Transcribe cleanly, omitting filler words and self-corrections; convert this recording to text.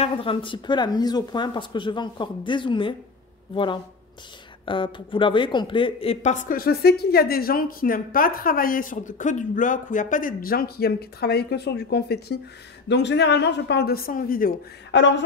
Perdre un petit peu la mise au point parce que je vais encore dézoomer. Voilà. Pour que vous la voyez complet. Et parce que je sais qu'il y a des gens qui n'aiment pas travailler sur que du bloc, ou il n'y a pas des gens qui aiment travailler que sur du confetti. Donc généralement, je parle de ça en vidéo. Alors,